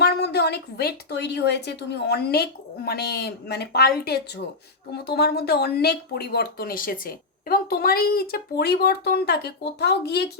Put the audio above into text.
তোমার মধ্যে অনেক ওয়েট তৈরি হয়েছে, তুমি অনেক মানে মানে পাল্টেছো, তোমার মধ্যে অনেক পরিবর্তন এসেছে এবং তোমার এই যে পরিবর্তনটাকে কোথাও গিয়ে কি